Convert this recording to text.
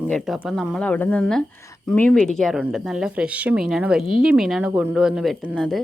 കേട്ടോ. അപ്പം നമ്മൾ അവിടെ നിന്ന് മീൻ മേടിക്കാറുണ്ട്. നല്ല ഫ്രഷ് മീനാണ്, വലിയ മീനാണ് കൊണ്ടുവന്ന് വെട്ടുന്നത്.